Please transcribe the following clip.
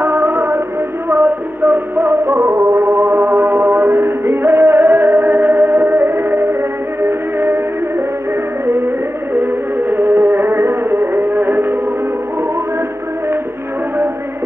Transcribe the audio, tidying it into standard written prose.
Que yo a ti tampoco. Y de tu desprecio me.